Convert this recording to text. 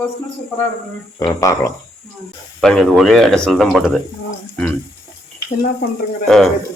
சூப்பராக இருக்குங்க. பார்க்கலாம். பாருங்க, இது ஒரே இடத்துல தான் போட்டது. என்ன பண்ணுறங்க?